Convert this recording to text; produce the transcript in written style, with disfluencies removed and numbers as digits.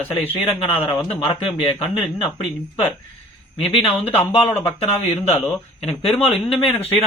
சிலை ஸ்ரீரங்கநாதரை வந்து மறக்கவே முடியாது. கண்ணு இன்னும் அப்படி நிற்பார். மேபி நான் வந்துட்டு அம்பாலோட பக்தனாவே இருந்தாலும் எனக்கு பெருமாள் இன்னுமே எனக்கு